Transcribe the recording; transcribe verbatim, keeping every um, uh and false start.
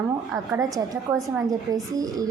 అక్కడ చెట్ల కోసం అని చెప్పేసి.